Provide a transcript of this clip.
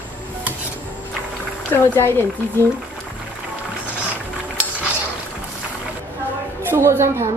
最后加一点鸡精。出锅装盘。